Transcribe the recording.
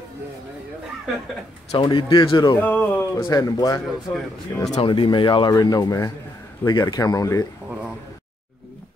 Yeah, man, yeah. Tony Digital. What's happening, boy? That's Tony D, man. Y'all already know, man. Look, got the camera on deck. Hold on.